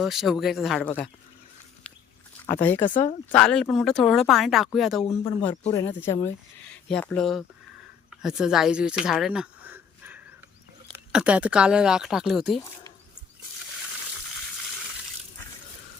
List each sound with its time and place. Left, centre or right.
0.0 s speech: centre
2.5 s speech: centre
2.9 s speech: left
3.3 s speech: centre